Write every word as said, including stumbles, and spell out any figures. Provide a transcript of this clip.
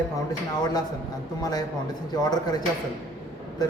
Foundation आवडलं असेल आणि तुम्हाला या फाउंडेशनची ऑर्डर करायची असेल तर.